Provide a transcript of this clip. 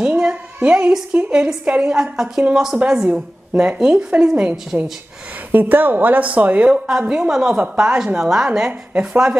E é isso que eles querem aqui no nosso Brasil, né? Infelizmente, gente. Então, olha só, eu abri uma nova página lá, né? É Flávia.